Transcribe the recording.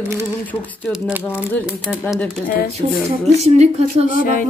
Bunu çok istiyordu ne zamandır. İnternetten de Evet, Çok tatlı. Şimdi kataloğa Şöyle.